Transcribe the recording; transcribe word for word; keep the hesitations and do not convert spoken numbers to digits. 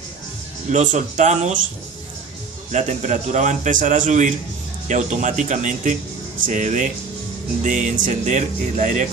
Lo soltamos, la temperatura va a empezar a subir y automáticamente se debe de encender el aire.